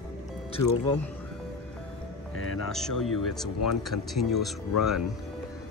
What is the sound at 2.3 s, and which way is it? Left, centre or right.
Music, left.